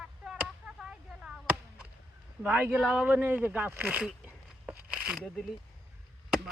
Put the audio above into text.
ভাই গেলাম হবে না, এই যে গাছ পুঁতি তুলে দিলি।